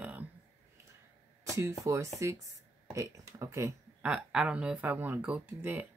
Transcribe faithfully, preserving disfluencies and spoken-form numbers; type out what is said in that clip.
Um, two, four, six, eight. Okay, I, I don't know if I want to go through that.